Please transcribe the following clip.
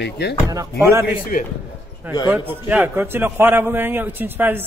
Yana qora Мокрый свет. Ko'pchilik qora bo'lganga uchinchi pozitsiya.